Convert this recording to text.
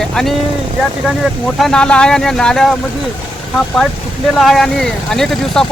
आणि या ठिकाणी एक मोठा नाला आहे आणि या नाल्यामध्ये हा पाईप फुटलेला आहे आणि अनेक दिवसापासून.